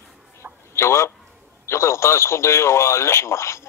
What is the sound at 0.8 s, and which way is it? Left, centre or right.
A man's voice, left.